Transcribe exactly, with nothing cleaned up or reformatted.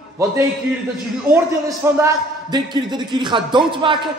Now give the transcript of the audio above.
Wat denken jullie dat jullie oordeel is vandaag? Denken jullie dat ik jullie ga doodmaken?